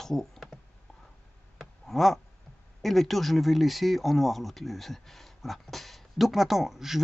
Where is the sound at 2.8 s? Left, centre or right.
Centre.